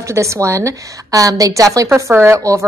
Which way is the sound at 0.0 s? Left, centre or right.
Right.